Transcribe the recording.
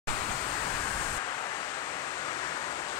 (no speech)